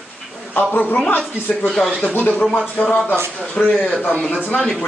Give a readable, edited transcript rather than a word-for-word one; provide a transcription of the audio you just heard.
А про громадськість, як ви кажете, буде громадська рада при там національній поліції.